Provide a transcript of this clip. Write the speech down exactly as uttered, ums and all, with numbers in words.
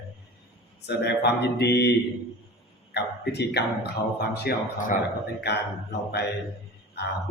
แสดงความยินดี กับพิธีกรรมของเขาความเชื่อของเขาเนี่ยก็เป็นการเราไป อ่า